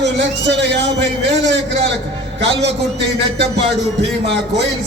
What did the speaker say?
6,50,000 ఎకరాలకు కల్వకుర్తి, నెట్టంపాడు, భీమా, కోయిల్.